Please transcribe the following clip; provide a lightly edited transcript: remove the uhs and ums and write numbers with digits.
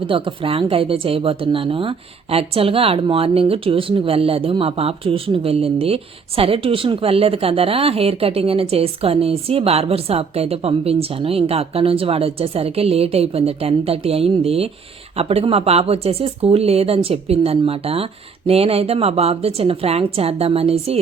ఒక ఫ్రాంక్ అయితే చేయబోతున్నాను. యాక్చువల్గా ఆడు మార్నింగ్ ట్యూషన్కి వెళ్ళలేదు, మా పాప ట్యూషన్కి వెళ్ళింది. సరే ట్యూషన్కి వెళ్ళలేదు కదరా, హెయిర్ కటింగ్ అయినా చేసుకో అనేసి బార్బర్ షాప్కి అయితే పంపించాను. ఇంకా అక్కడ నుంచి వాడు వచ్చేసరికి లేట్ అయిపోయింది, 10:30 అయింది. అప్పటికి మా పాప వచ్చేసి స్కూల్ లేదని చెప్పింది అనమాట. నేనైతే మా బాబుతో చిన్న ఫ్రాంక్ చేద్దామనేసి.